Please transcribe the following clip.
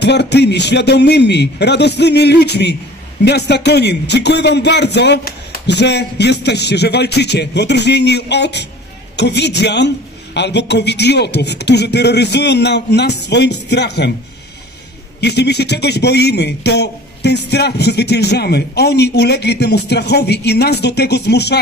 Otwartymi, świadomymi, radosnymi ludźmi miasta Konin. Dziękuję wam bardzo, że jesteście, że walczycie. W odróżnieniu od covidian albo covidiotów, którzy terroryzują nas swoim strachem. Jeśli my się czegoś boimy, to ten strach przezwyciężamy. Oni ulegli temu strachowi i nas do tego zmuszają.